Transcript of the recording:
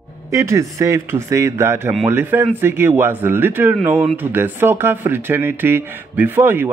It is safe to say that Molefi Ntseki was little known to the soccer fraternity before he